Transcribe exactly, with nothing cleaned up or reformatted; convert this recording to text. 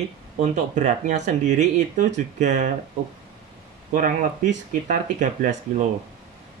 Untuk beratnya sendiri itu juga kurang lebih sekitar tiga belas kilo.